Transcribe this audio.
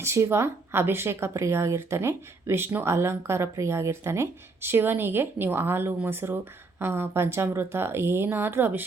ಶಿವ ಅಭಿಷೇಕ ಪ್ರಿಯ ಆಗಿರ್ತಾನೆ, ವಿಷ್ಣು ಅಲಂಕಾರ ಪ್ರಿಯ ಆಗಿರ್ತಾನೆ. ಶಿವನಿಗೆ ನೀವು ಹಾಲು, ಮೊಸರು, ಪಂಚಾಮೃತ ಏನಾದರೂ ಅಭಿಷೇಕ.